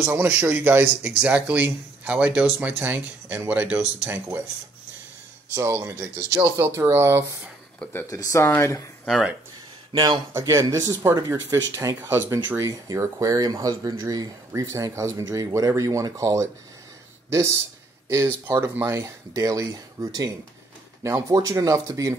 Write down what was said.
I want to show you guys exactly how I dose my tank and what I dose the tank with. So let me take this gel filter off, put that to the side. All right. Now, again, this is part of your fish tank husbandry, your aquarium husbandry, reef tank husbandry, whatever you want to call it. This is part of my daily routine. Now, I'm fortunate enough to be in